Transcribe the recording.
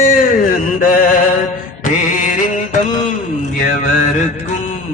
அந்த பேரின்பம் எவருக்கும்.